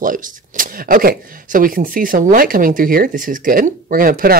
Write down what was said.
Closed. Okay, so we can see some light coming through here. This is good. We're going to put our